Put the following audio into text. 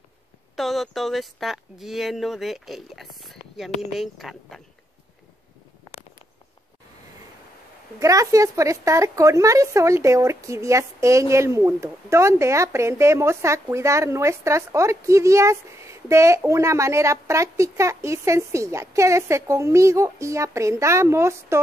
Todo, todo está lleno de ellas y a mí me encantan. Gracias por estar con Marisol de Orquídeas en el Mundo, donde aprendemos a cuidar nuestras orquídeas de una manera práctica y sencilla. Quédese conmigo y aprendamos todo.